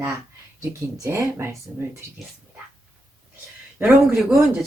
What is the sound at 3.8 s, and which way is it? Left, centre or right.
Speech, centre.